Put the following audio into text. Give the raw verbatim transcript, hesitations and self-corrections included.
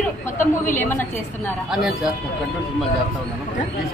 కొత్త మూవీలు ఏమన్నా చేస్తున్నారా? నేను చేస్తాను, కంటిన్యూ సినిమాలు చేస్తా ఉన్నాను.